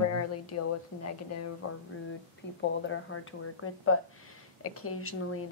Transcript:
Rarely deal with negative or rude people that are hard to work with, but occasionally.